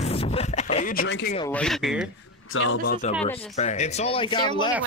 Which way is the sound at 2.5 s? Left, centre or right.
Left.